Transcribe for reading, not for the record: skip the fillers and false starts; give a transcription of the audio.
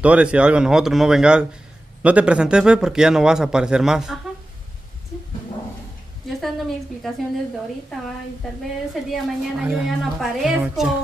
Si algo nosotros no vengas, no te presentes, pues, porque ya no vas a aparecer más. Ajá, sí. Yo estoy dando mi explicación desde ahorita, va, y tal vez el día de mañana yo ya no aparezco.